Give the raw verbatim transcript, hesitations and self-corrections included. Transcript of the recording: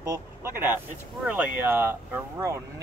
Look at that. It's really uh, a real